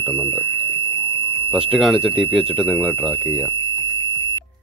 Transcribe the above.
കിട്ടുന്നുണ്ട്. ഫസ്റ്റ് കാണിച്ച TP വെച്ചിട്ട് നിങ്ങൾ ട്രാക്ക് ചെയ്യുക.